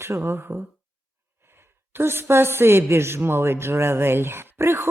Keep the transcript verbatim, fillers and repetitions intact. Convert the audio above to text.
То спасибі ж, мовить журавель. Приходь.